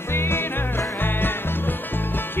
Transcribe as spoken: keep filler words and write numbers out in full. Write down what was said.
In her hand.